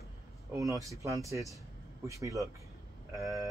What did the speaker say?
All nicely planted. Wish me luck.